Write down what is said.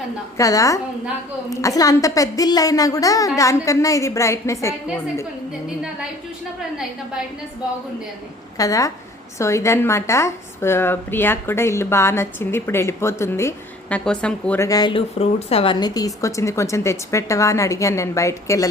కదా. నాకు అసలు అంత పెద్ద ఇల్లు అయినా కూడా దానికన్నా ఇది బ్రైట్నెస్ ఎక్కువ ఉంది. నిన్న లైవ్ చూసినప్పుడు అన్నా ఇంత బ్రైట్నెస్ బాగుంది అని. కదా. సో ఇదన్నమాట. ప్రియాకు కూడా ఇల్లు బాగా నచ్చింది. ఇప్పుడు వెళ్ళిపోతుంది. నా కోసం కూరగాయలు, ఫ్రూట్స్ అవన్నీ తీసుకొచ్చింది. కొంచెం తెచ్చిపెట్టవా అని అడిగాను నేను బయటికి.